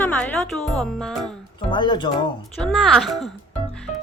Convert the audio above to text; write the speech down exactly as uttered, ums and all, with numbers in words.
좀 알려줘, 엄마. 좀 알려줘. 준아.